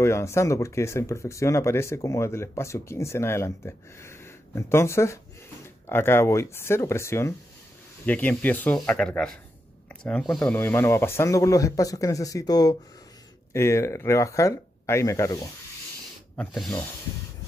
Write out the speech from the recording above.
Voy avanzando porque esa imperfección aparece como desde el espacio 15 en adelante. Entonces, acá voy cero presión y aquí empiezo a cargar. ¿Se dan cuenta? Cuando mi mano va pasando por los espacios que necesito rebajar, ahí me cargo. Antes no.